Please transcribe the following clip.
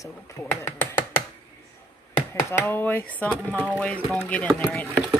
So we'll pour that. There's always something always going to get in there, isn't there?